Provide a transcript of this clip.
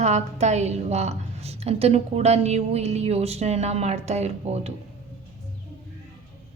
ಆಗ್ತಾ ಇಲ್ವಾ ಅಂತಲೂ ಕೂಡ ನೀವು ಇಲ್ಲಿ ಯೋಚನೆನ ಮಾಡ್ತಾ ಇರ್ಬೋದು.